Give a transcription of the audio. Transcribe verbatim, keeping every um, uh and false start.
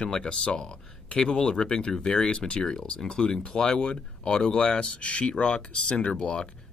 Like a saw, capable of ripping through various materials, including plywood, auto glass, sheetrock, cinder block,